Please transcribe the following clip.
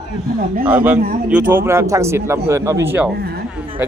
เอาไปเบิ่ง YouTube นะครับช่างสิทธิ์ลำเพลิน Official